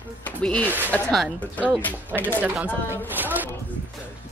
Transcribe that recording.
We eat a ton. Oh, I just stepped on something.